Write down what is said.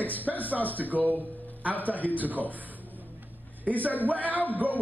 Expects us to go after he took off. He said, "Where I'm going,